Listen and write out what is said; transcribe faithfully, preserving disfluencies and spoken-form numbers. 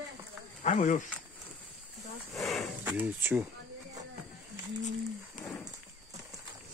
Ajmo još. Biću.